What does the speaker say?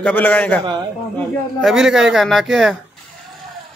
कब लगाएगा? अभी लगाएगा ना क्या?